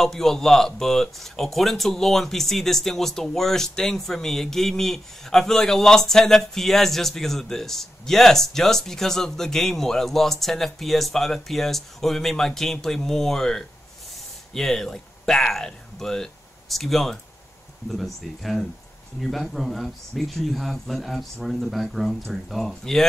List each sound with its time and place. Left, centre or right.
0.0 s speech: centre